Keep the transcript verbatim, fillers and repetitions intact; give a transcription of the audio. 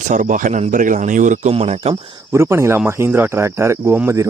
சார்பாக நண்பர்கள் அனைவருக்கும் வணக்கம். விற்பனையில் மஹிந்திரா டிராக்டர் கோமதி.